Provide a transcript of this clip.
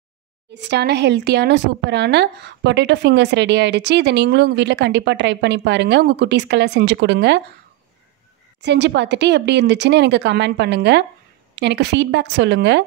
டேஸ்டான ஹெல்த்தியான சூப்பரான potato fingers ready ஆகிடுச்சு. இதை நீங்களும் உங்கள் வீட்டில் கண்டிப்பாக ட்ரை பண்ணி பாருங்கள். உங்கள் குட்டீஸ்க்கெல்லாம் செஞ்சு கொடுங்க. செஞ்சு பார்த்துட்டு எப்படி இருந்துச்சுன்னு எனக்கு கமெண்ட் பண்ணுங்கள். எனக்கு ஃபீட்பேக் சொல்லுங்கள்.